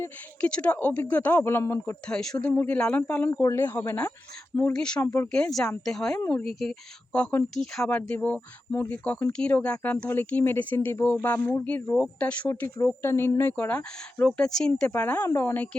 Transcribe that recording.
কিছুটা অভিজ্ঞতা অবলম্বন করতে হয়। শুধু মুরগি লালন পালন করলে হবে না, মুরগির সম্পর্কে জানতে হয়, মুরগিকে কখন কি খাবার দিব, মুরগি কখন কী রোগে আক্রান্ত হলে কী মেডিসিন দিব, বা মুরগির রোগটা সঠিক রোগটা নির্ণয় করা, রোগটা চিনতে পারা। আমরা অনেকে।